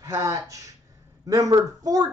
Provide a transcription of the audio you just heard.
Patch, numbered 14.